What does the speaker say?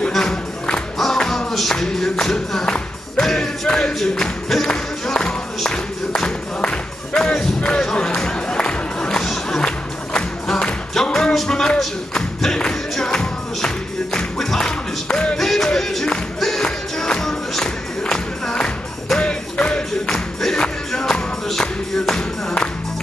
Now, I wanna see you tonight. Pigeon, pigeon, pigeon, I wanna see you tonight. Sorry. Now, Joe Goes Romantic. Pigeon, I wanna see you with harmonies. Pigeon, pigeon, pigeon, I wanna see you tonight. Pigeon, pigeon, pigeon, I wanna see you tonight.